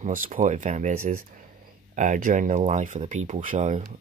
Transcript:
Most supportive fan bases during the Life of the People show.